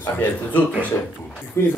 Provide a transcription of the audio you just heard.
Ambiente tutto, sì. E quindi.